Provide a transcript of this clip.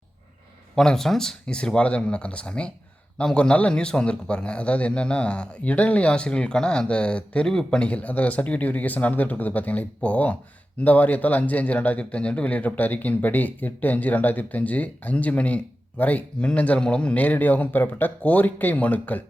வணக்கம் ஸ்டூடெண்ட்ஸ், ஸ்ரீ பாலாஜி கந்தசாமி. நமக்கு ஒரு நல்ல நியூஸ் வந்திருக்கு பாருங்கள். அதாவது என்னென்னா, இடைநிலை ஆசிரியர்களுக்கான அந்த தெரிவு பணிகள், அந்த சர்டிஃபிகேட் வெரிஃபிகேஷன் நடந்துகிட்டு இருக்குது பார்த்தீங்களா. இப்போது இந்த வாரியத்தால் 5/5/2025 அன்று வெளியிடப்பட்ட அறிக்கையின்படி 8/5/2025 5 மணி வரை மின்னஞ்சல் மூலம் நேரடியாகவும் பெறப்பட்ட கோரிக்கை மனுக்கள்.